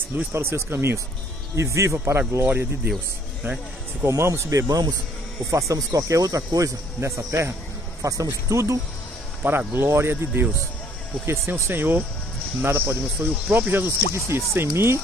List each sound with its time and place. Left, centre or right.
0.1 s speech: right
2.4 s speech: right
4.0 s speech: right
5.5 s speech: right
9.4 s speech: right